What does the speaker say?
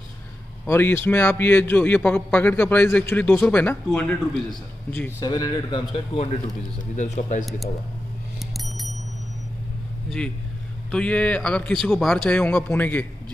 और इसमें आप ये जो ये पैकेट का प्राइस एक्चुअली 200 रुपये ना? 200 रुपीज़ है सर। जी। 700 ग्राम्स का 200 रुपीज़ है सर। इधर उसका प्राइस लिखा हुआ। जी। तो ये अगर किसी को बाहर चाहिए होगा पुणे के।